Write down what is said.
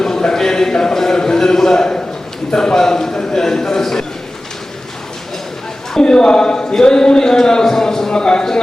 కట్టేది కడప నగర ప్రజలు కూడా ఇతర ఇతర ఇతర విలువ 23-24 సంవత్సరంలో అంచనా.